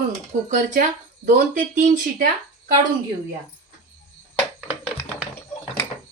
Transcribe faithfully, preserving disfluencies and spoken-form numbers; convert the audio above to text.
कुकरच्या दोन ते तीन शिट्या काढून घेऊया.